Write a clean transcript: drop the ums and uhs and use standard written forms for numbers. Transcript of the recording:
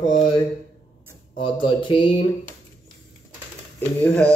R13. If you have